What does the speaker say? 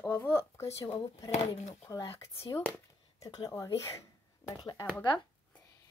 Ovo, pokazat ću vam ovu predivnu kolekciju, dakle ovih, dakle evo ga.